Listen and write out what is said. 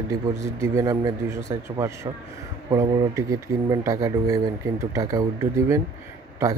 Deposit দিবেন আপনি 200, 400, 500, বড় বড় টিকিট কিনবেন, টাকা ঢুকাইবেন, কিন্তু টাকা উইথড্র দিবেন, টাকা।